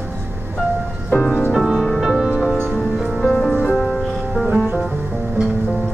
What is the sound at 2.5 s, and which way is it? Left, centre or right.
Music, centre.